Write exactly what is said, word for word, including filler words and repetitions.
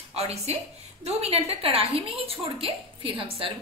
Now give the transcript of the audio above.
और इसे दो मिनट तक कढ़ाई में ही छोड़ के फिर हम सर्व।